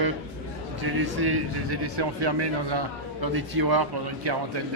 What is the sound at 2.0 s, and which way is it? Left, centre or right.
A man's voice, right.